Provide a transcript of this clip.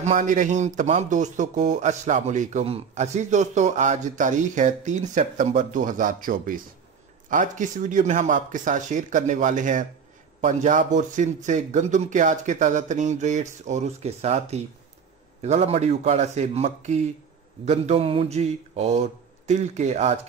रहीम। तमाम दोस्तों को अस्सलाम वालेकुम। अजीज़ दोस्तों, आज तारीख है 3 सितंबर 2024। आज की इस वीडियो में हम आपके साथ शेयर करने वाले हैं पंजाब और सिंध से गंदम के आज के ताज़ा तरीन रेट्स और उसके साथ ही गला मंडी उकाड़ा से मक्की, गंदम, मूंजी और तिल के आज।